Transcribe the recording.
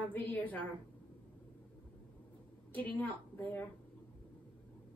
My videos are getting out there.